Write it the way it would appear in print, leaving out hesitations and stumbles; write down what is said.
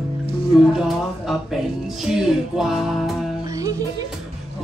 รูดอล์ฟเป็นชื่อกวาง